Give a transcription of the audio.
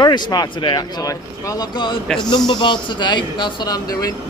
Very smart today, actually. Well, I've got a number board today. That's what I'm doing.